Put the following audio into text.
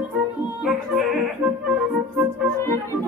Per te.